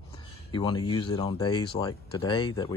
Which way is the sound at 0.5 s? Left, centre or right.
Centre.